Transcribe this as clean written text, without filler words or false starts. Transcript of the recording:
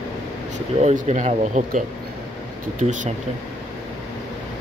So you're always going to have a hookup to do something.